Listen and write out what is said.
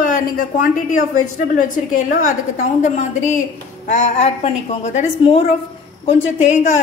நீங்கள் quantity of vegetable வச்சுருக்கீங்களோ அதுக்கு தகுந்த மாதிரி ஆட் பண்ணிக்கோங்க. That is more of கொஞ்சம் தேங்காய்.